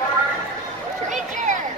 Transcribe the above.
Richard.